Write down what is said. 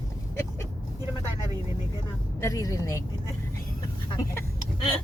Hindi naman tayo naririnig, ano? Naririnig.